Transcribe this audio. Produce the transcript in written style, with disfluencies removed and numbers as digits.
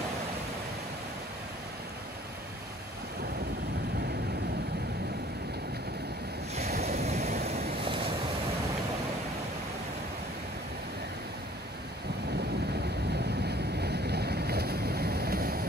(no speech)